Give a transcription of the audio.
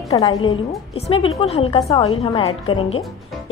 कढ़ाई ले ली हूँ, इसमें बिल्कुल हल्का सा ऑयल हम ऐड करेंगे।